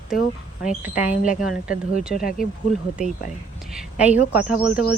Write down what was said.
অনেকটা টাইম লাগে, অনেকটা ধৈর্য লাগে, ভুল হতেই পারে। যাই হোক, কথা বলতে বলতে।